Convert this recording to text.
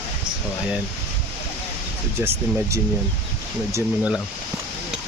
So ayan. So just imagine yan. Imagine mo na lang.